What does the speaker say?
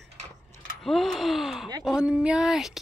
Он мягкий.